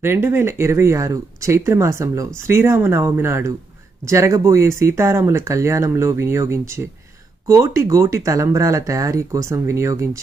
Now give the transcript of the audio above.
2026 చైత్రమాసంలో శ్రీరామనవమి నాడు జరగబోయే సీతారాముల కళ్యాణంలో వినియోగించే కోటి గోటి తలంబ్రాల తయారీ కోసం వినియోగించే.